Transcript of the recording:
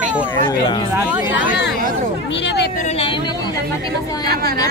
Mire, ve, pero la Emily y la Fátima se van a entender.